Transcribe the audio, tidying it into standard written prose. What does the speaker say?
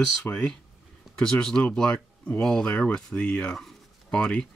This way, because there's a little black wall there with the body.